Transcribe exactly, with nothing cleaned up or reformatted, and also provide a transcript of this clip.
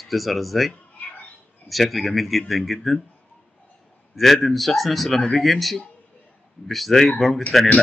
بتظهر إزاي بشكل جميل جدا جدا. زائد ان الشخص نفسه لما بيجي يمشي مش زي البرامج التانية، لا.